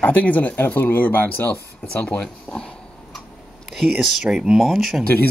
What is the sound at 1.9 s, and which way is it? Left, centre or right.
Speech, left.